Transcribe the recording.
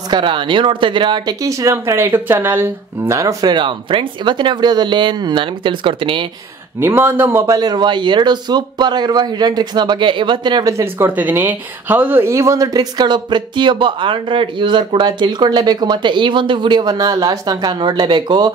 ನಮಸ್ಕಾರ, ನೀವು ನೋಡ್ತಾ ಇದ್ದೀರಾ techie Shriram Kannada YouTube channel. ನಾನು ಶ್ರೀರಾಮ್. ಫ್ರೆಂಡ್ಸ್, ಇವತ್ತಿನ ವಿಡಿಯೋದಲ್ಲಿ ನನಗೆ ತಿಳಿಸ್ಕೊಡ್ತೀನಿ ನಿಮ್ಮ ಒಂದು ಮೊಬೈಲ್ ಇರುವ ಎರಡು ಸೂಪರ್ ಆಗಿರುವ ಹಿಡನ್ ಟ್ರಿಕ್ಸ್ ನ ಬಗ್ಗೆ ಇವತ್ತಿನ ವಿಡಿಯೋ ತಿಳಿಸ್ಕೊಡ್ತಿದ್ದೀನಿ. ಹೌದು, ಈ ಒಂದು ಟ್ರಿಕ್ಸ್ಗಳು ಪ್ರತಿಯೊಬ್ಬ ಆಂಡ್ರಾಯ್ಡ್ ಯೂಸರ್ ಕೂಡ ತಿಳ್ಕೊಳ್ಳೇಬೇಕು ಮತ್ತೆ ಈ ಒಂದು ವಿಡಿಯೋವನ್ನ ಲಾಸ್ಟ್ ತನಕ ನೋಡ್ಲೇಬೇಕು.